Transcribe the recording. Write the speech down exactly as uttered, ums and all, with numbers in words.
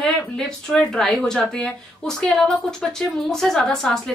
Lips जो है dry हो जाते हैं। उसके अलावा कुछ बच्चे मुंह से ज्यादा सांस लेते।